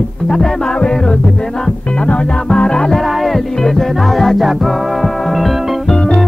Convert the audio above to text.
Katema wero osiepena, dhano nyamara lera eli wechena ya chako.